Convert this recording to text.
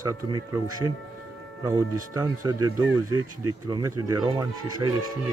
Satul Mic Clăușeni, la o distanță de 20 de km de Roman și 65 de